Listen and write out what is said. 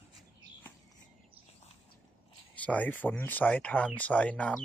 สายฝนสายทานสายน้ำ